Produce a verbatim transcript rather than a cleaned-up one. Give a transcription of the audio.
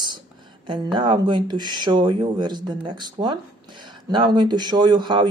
And now I'm going to show you, where's the next one? Now I'm going to show you how